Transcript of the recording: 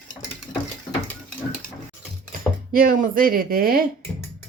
Yağımız eridi.